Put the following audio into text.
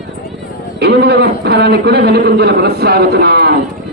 8వ స్థానాన్ని కూడా వెనుకంజలు కొనసాగుతున్నాం.